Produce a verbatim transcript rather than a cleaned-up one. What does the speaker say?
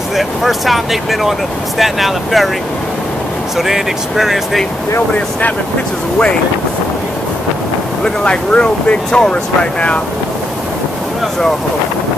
The first time they've been on the Staten Island Ferry, so they ain't experienced. They, they over there snapping pictures away, looking like real big tourists right now. So.